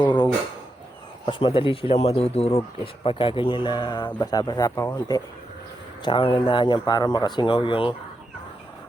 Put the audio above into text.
Mas madali silang madudurog kaysa pagka ganyan na basa-basa pa konti. Tsaka ang gandaan niyan para makasingaw yung